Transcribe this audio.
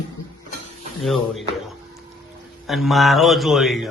જોઈ લ્યો અને મારો જોઈ લ્યો.